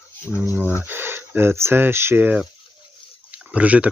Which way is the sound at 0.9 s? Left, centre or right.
Right.